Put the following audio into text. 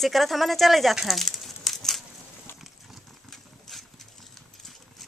करत हमन चले जाथन।